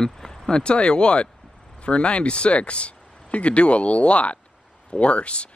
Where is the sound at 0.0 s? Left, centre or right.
Left.